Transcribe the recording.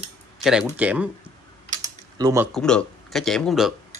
Cái này quýnh chẽm lu mực cũng được, cái chẽm cũng được.